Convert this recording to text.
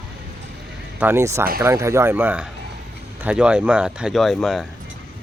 ตอนนี้สาดกำลังทยอยมา ทยอยมา ทยอยมา